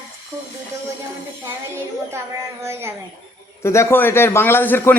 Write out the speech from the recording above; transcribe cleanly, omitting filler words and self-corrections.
খুব দ্রুত গতির মধ্যে ফ্যামিলির মতো আপনার হয়ে যাবে। তো দেখো, এটা বাংলাদেশের কোন।